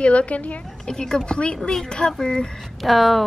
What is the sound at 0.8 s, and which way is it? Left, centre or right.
A woman's voice, centre.